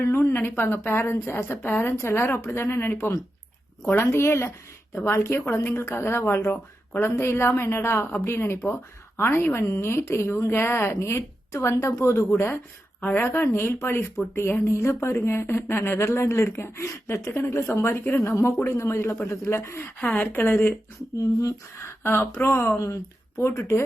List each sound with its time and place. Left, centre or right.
0.0 s a woman's voice: left
13.0 s a woman's voice: left
20.1 s a woman's voice: left
21.4 s speech: left